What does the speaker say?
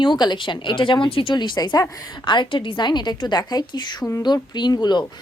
New collection, এটা যেমন 46 size. হ্যাঁ, আরেকটা ডিজাইন, এটা একটু দেখাই, কি সুন্দর প্রিন্টগুলো।